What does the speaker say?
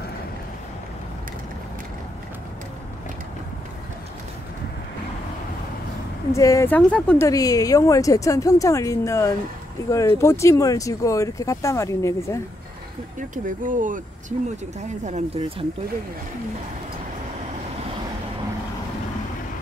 이제 장사꾼들이 영월, 제천, 평창을 잇는 이걸 보찜을 지고 이렇게 갔단 말이네, 그죠? 이렇게 메고 짊어지고 다니는 사람들을 장돌뱅이라고.